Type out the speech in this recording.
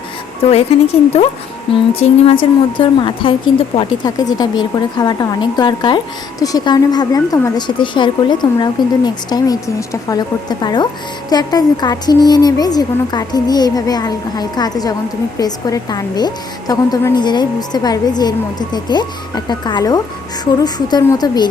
তো এখানে কিন্তু চিংড়ি মাছের মধ্যে ওর মাথায় কিন্তু পটি থাকে, যেটা বের করে খাওয়াটা অনেক দরকার। তো সে কারণে ভাবলাম তোমাদের সাথে শেয়ার করলে তোমরাও কিন্তু নেক্সট টাইম এই জিনিসটা ফলো করতে পারো। তো একটা কাঠি নিয়ে নেবে, যে কোনো কাঠি দিয়ে এইভাবে হালকা হাতে যখন তুমি প্রেস করে টানবে তখন তোমরা নিজেরাই বুঝতে পারবে যে এর মধ্যে থেকে একটা কালো সরু সুতোর মতো বেরিয়ে।